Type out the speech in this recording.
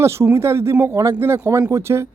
সুমিতা দিদি মোক অনেক দিনে কমেন্ট করছে।